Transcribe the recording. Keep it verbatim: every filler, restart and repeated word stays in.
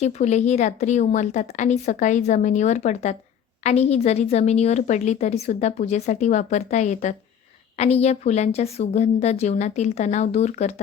फुले ही रात्री उमलतात आणि सकाळी जमिनीवर पडतात आणि ही जरी जमिनीवर पडली तरीसुद्धा पूजेसाठी वापरता येतात आणि या फुलांच्या सुगंध जीवनातील तणाव दूर करतात.